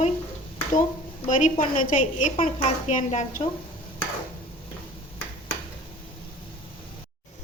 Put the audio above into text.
તો બળી પણ ન જાય એ પણ ખાસ ધ્યાન રાખજો.